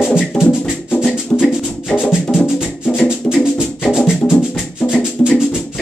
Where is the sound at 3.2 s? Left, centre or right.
Left.